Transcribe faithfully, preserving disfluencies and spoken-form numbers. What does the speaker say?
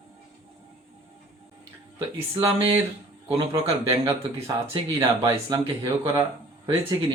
তো ইসলামের কোনো প্রকার ব্যঙ্গাত্মক কিছু আছে কি না বা ইসলামকে হেয় করা হয়েছে কি না?